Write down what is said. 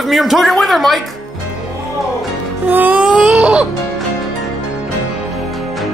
Me, I'm talking with her, Mike. Oh.